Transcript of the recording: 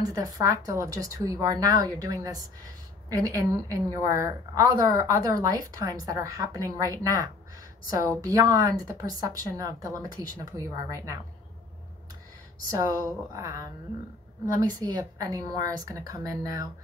The fractal of just who you are now. You're doing this in your other lifetimes that are happening right now. So beyond the perception of the limitation of who you are right now. So let me see if any more is going to come in now.